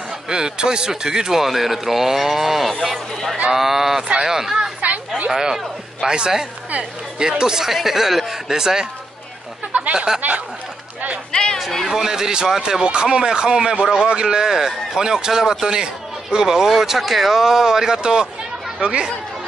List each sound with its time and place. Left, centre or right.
0.3 s speech: centre
9.7 s a sound: right
9.9 s speech: centre
11.9 s speech: centre
12.8 s speech: right